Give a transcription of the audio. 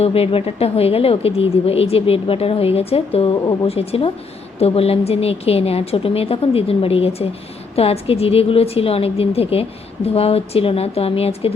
Bread বাটারটা হয়ে গেলে ওকে দিয়ে দিব। এই যে ব্রেড বাটার হয়ে গেছে, তো ও বসেছিল, তো বললাম যে নে খেয়ে নে। আর ছোটো মেয়ে তখন দিদুন বাড়ি গেছে। তো আজকে জিরেগুলো ছিল অনেক দিন থেকে, ধোয়া হচ্ছিল না, তো আমি আজকে।